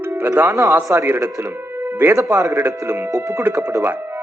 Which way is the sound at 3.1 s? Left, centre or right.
Right.